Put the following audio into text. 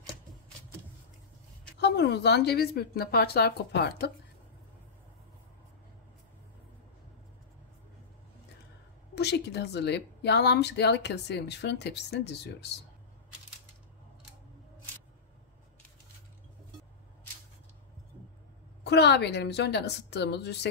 Hamurumuzdan ceviz büyüklüğünde parçalar kopartıp bu şekilde hazırlayıp yağlanmış ya da yağlı kağıt serilmiş fırın tepsisine diziyoruz. Kurabiyelerimizi önceden ısıttığımız